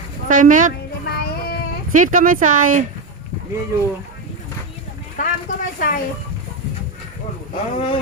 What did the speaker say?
ใส่แมส ได้ไหม ชีสก็ไม่ใส่ มีอยู่ ตามก็ไม่ใส่ อ๋อ